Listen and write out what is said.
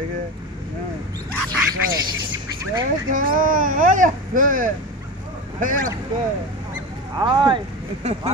Ay.